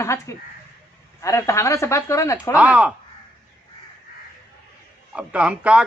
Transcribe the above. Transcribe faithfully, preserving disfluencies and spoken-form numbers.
हाथ के। अरे तो हमरा से बात करो ना, छोड़ो ना। हाँ, अब तो हम का।